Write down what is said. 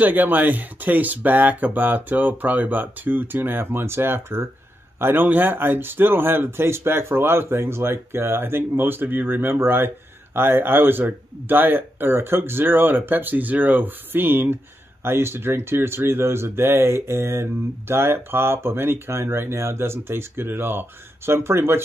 I got my taste back about, probably about 2.5 months after. I still don't have the taste back for a lot of things. Like I think most of you remember, I was a diet or a Coke Zero and a Pepsi Zero fiend. I used to drink 2 or 3 of those a day, and diet pop of any kind right now doesn't taste good at all. So I'm pretty much